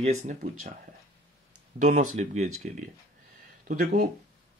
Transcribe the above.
ये इसने पूछा है दोनों स्लिप गेज के लिए। तो देखो।